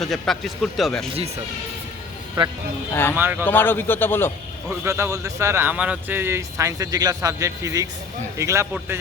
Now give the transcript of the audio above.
যে প্র্যাকটিস করতে হবে আসলে। জি স্যার। হ্যাঁ, তোমার অভিজ্ঞতা বলো। অভিজ্ঞতা বলতে স্যার, আমার হচ্ছে এই সায়েন্সের যেগুলা সাবজেক্ট ফিজিক্স, এগুলা পড়তে।